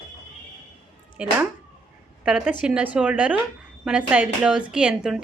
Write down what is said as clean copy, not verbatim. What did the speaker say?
ఇలా. తర్వాత చిన్న షోల్డరు మన సైజ్ బ్లౌజ్కి ఎంత ఉంటే.